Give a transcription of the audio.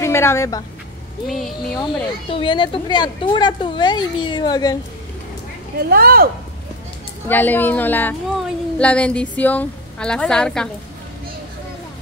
Primera vez va. Mi hombre. Tú vienes tu criatura, tu baby, dijo aquel. Hello. Ya le vino la bendición a la zarca.